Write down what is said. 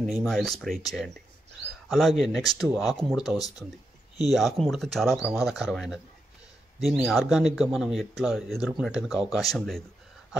Neem oil spray చేయండి. అలాగే next ఆకుముడత వస్తుంది. ఈ ఆకుముడత చాలా ప్రమాదకరమైనది. దీన్ని ఆర్గానిక్గా మనం ఎట్లా ఎదుర్కొనేటందుకు అవకాశం లేదు.